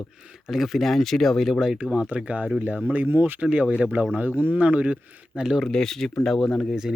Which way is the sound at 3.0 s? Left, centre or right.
Right.